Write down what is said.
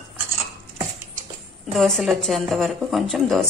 దోశలు వచ్చేంత వరకు కొంచెం దోశ.